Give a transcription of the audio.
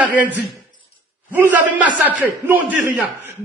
Rien dit. Vous nous avez massacrés. Nous, on dit rien.